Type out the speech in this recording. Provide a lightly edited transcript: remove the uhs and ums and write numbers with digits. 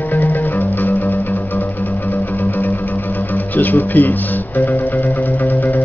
Just repeats.